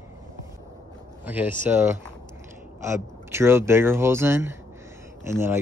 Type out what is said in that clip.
Okay, so I drilled bigger holes in, and then I